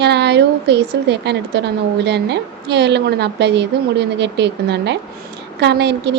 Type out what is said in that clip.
ഞാൻ ആ ഒരു ഫേസിൽ തേക്കാൻ എടുത്തോണ്ട് വന്ന ഓയിൽ തന്നെ ഹെയറിലും കൂടെ ഒന്ന് അപ്ലൈ ചെയ്ത് മുടി ഒന്ന് കെട്ടി വെക്കുന്നുണ്ട്. കാരണം എനിക്കിനി